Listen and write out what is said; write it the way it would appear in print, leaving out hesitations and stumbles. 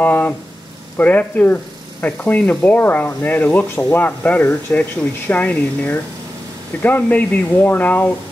But after I clean the bore out and that, it looks a lot better. It's actually shiny in there. The gun may be worn out.